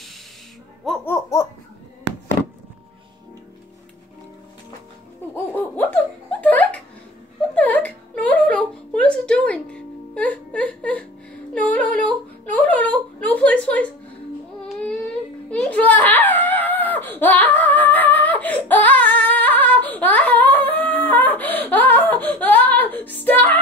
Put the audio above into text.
What? What the heck? What the heck? No, no, no. What is it doing? No, no, no, no, no, no, no, please, please. Stop!